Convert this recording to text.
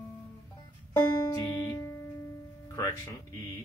D, correction, E.